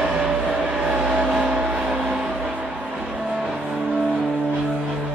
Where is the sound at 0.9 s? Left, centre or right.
Right.